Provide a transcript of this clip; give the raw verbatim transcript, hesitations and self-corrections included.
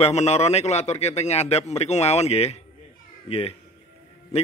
Bah, menorone kula aturke teng ngandhap mriku mawon nggih. Nggih.